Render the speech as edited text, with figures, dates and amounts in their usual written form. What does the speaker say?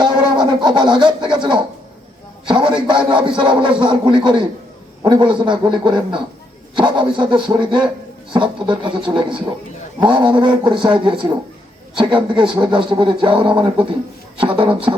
জিয়াউর রহমানের কপাল আঘাত লেগেছিল। সামরিক বাহিনীর অফিসাররা বলে, স্যার গুলি করি। উনি বলেছেন, না গুলি করেন না। সব অফিসারদের সরিয়ে দিয়ে ছাত্রদের কাছে চলে গেছিল, মহামানবের পরিচয় দিয়েছিল। সেখান থেকে শহীদ রাষ্ট্রপতি জিয়াউর রহমানের প্রতি সাধারণ।